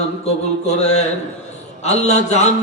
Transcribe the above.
কবুল করেন আল্লাহ। জান।